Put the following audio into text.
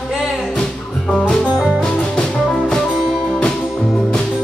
Yeah.